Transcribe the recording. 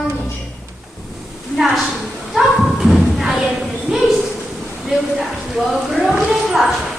Niczym. W naszym potoku na jednym miejscu był taki ogromny klosiek.